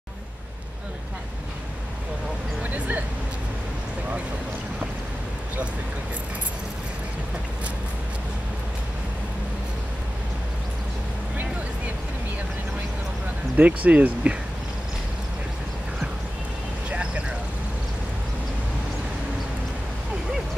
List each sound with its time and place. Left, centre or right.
2.6 s vehicle: right
13.6 s speech: right
16.9 s vehicle: centre